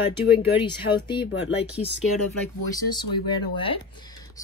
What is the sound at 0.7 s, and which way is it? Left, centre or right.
Speech, centre.